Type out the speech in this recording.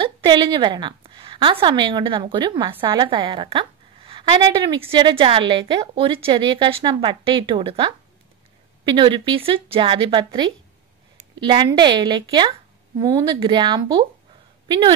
തെളിഞ്ഞു വരണം. ആ സമയം കൊണ്ട് നമുക്കൊരു മസാല തയ്യാറാക്കാം. അതിനായിട്ടൊരു മിക്സിയുടെ ജാറിലേക്ക് ഒരു ചെറിയ കഷ്ണം പട്ട ഇട്ട് കൊടുക്കാം. പിന്നെ ഒരു പീസ് ജാതിപത്രി, 2 ഏലക്ക, 3 ഗ്രാമ്പു, പിന്നെ